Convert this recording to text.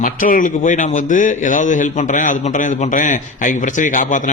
மற்றவர்களுக்கு போய் நம்ம வந்து ஏதாவது ஹெல்ப் பண்றேன், அது பண்றேன், இது பண்றேன், அவங்க பிரச்சனையை காப்பாத்துறேன்.